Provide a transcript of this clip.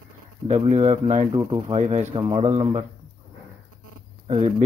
WF9225 है इसका model number.